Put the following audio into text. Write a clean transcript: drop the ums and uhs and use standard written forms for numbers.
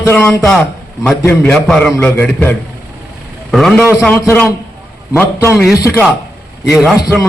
సంవత్సరం అంతా మద్యం వ్యాపారంలో గడిపాడు. రెండవ సంవత్సరం మొత్తం ఇసుక ఈ రాష్ట్రంలో.